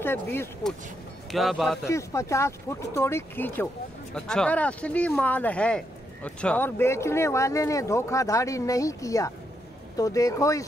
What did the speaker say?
से 20 फुट। क्या बात है। 25-50 फुट तोड़ी खींचो। अच्छा। अगर असली माल है, अच्छा, और बेचने वाले ने धोखाधड़ी नहीं किया तो देखो।